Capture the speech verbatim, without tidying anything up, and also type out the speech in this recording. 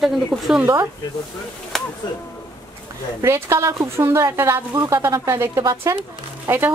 এটা কিন্তু খুব সুন্দর রেড কালার, খুব সুন্দর একটা রাজগুরু কাতান আপনারা দেখতে পাচ্ছেন। এটা।